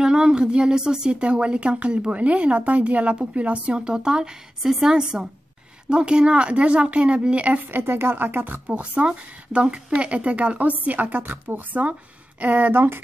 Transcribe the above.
Le nombre ديال les sociétés هو اللي كنقلبوا عليه. La taille ديال la population totale, c'est 500. Donc هنا déjà لقينا بلي F est égal à 4%, donc P est égal aussi à 4%. Donc.